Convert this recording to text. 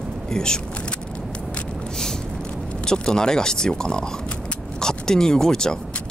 よいしょ。ちょっと慣れが必要かな。勝手に動いちゃう。